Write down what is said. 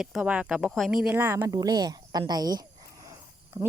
เพราะว่าก็บ่ค่อยมีเวลามาดูแลปานใด ก็มี